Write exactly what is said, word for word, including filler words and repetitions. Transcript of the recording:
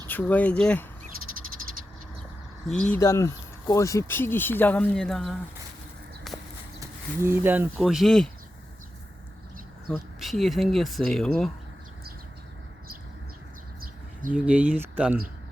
추가 이제 이 단 꽃이 피기 시작합니다. 이 단 꽃이 피게 생겼어요. 이게 일 단.